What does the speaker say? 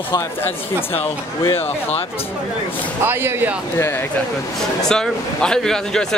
Hyped, as you can tell, we are hyped. Yeah. Yeah, exactly. So, I hope you guys enjoyed.